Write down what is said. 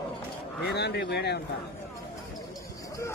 నేను రేపు ఏడే ఉంటా.